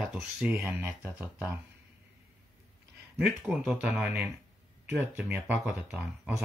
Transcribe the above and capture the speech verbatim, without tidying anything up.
Ajatus siihen, että tota, nyt kun tota noin, niin työttömiä pakotetaan.